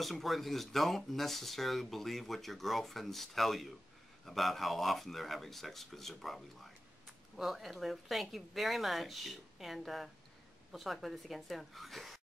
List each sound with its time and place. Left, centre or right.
0.0 s speech: centre